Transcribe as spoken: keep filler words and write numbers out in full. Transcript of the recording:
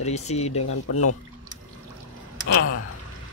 Terisi dengan penuh. Ah.